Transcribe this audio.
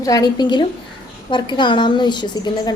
റാണി പിങ്കിലും work കാണാമെന്ന് വിശ്വസിക്കുന്നു.